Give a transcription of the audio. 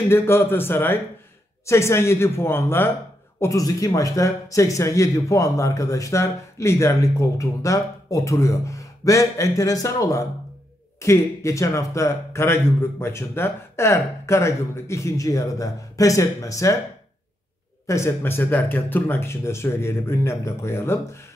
Şimdi Galatasaray 87 puanla 32 maçta 87 puanla arkadaşlar liderlik koltuğunda oturuyor. Ve enteresan olan ki geçen hafta Karagümrük maçında eğer Karagümrük ikinci yarıda pes etmese derken tırnak içinde söyleyelim, ünlem de koyalım.